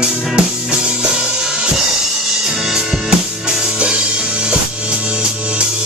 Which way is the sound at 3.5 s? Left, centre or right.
Right.